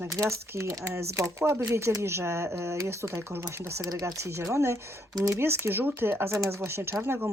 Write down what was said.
Gwiazdki z boku, aby wiedzieli, że jest tutaj kosz właśnie do segregacji zielony, niebieski, żółty, a zamiast właśnie czarnego.